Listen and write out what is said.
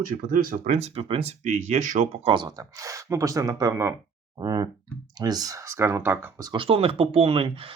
Подивився, в принципі, є що показувати. Ну, почнемо, напевно, із, скажімо так, безкоштовних поповнень.